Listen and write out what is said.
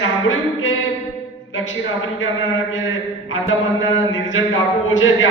સાંભળ્યું કે દક્ષિણ આફ્રિકાના કે આંદામાનના નિર્જન ટાપુઓ છે ત્યાં.